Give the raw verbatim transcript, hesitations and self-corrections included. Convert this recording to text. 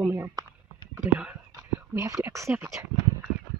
ꯃꯌꯥꯝ꯫ ꯑꯗꯨꯅ we have to accept it.